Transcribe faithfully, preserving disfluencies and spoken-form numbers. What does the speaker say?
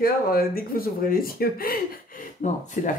Cœur euh, dès que vous ouvrez les yeux. Non, c'est la